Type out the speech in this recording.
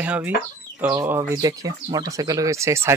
हैं अभी। तो अभी देखिए मोटरसाइकिल के साइड।